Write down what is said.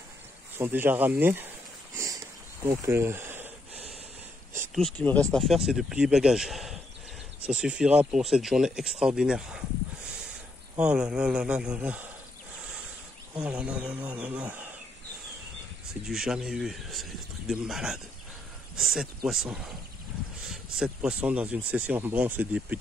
Sont déjà ramenés. Donc tout ce qui me reste à faire, c'est de plier bagage. Ça suffira pour cette journée extraordinaire. Oh là là là là là là. Oh là là là là là là. C'est du jamais vu. C'est un truc de malade. 7 poissons. 7 poissons dans une session. Bon, c'est des petits.